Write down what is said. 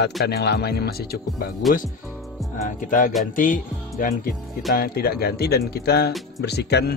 Yang lama ini masih cukup bagus. Nah, kita ganti dan kita tidak ganti dan kita bersihkan.